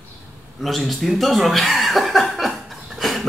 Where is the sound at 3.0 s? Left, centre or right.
Centre.